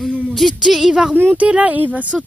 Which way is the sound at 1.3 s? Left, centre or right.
Right.